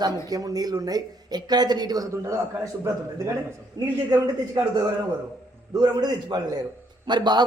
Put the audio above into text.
ముఖ్యము నీళ్ళు ఉన్నాయి. ఎక్కడైతే నీటి వసతి ఉంటుందో అక్కడ శుభ్రత ఉంటుంది. ఎందుకంటే నీళ్ళ దగ్గర ఉంటే తెచ్చి కడుగుతారు ఎవరైనా ఒకరు, దూరం ఉంటే తెచ్చి పడలేరు. మరి బాగా.